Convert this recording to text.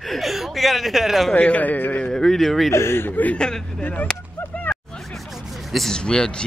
We got to do that over. Wait. Redo. This is real G.